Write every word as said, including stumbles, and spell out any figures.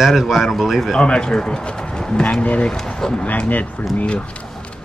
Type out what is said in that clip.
That is why I don't believe it. Oh, Max Miracle. Magnetic magnet for Mew.